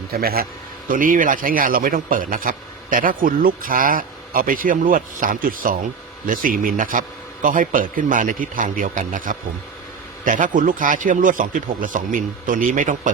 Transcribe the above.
ใช่ไหมฮะ ตัวนี้เวลาใช้งานเราไม่ต้องเปิดนะครับ แต่ถ้าคุณลูกค้าเอาไปเชื่อมลวด 3.2 หรือ 4 มิลนะครับ ก็ให้เปิดขึ้นมาในทิศทางเดียวกันนะครับผม แต่ถ้าคุณลูกค้าเชื่อมลวด 2.6 หรือ 2 มิล ตัวนี้ไม่ต้องเปิด